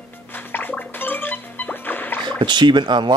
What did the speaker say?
Achievement unlocked.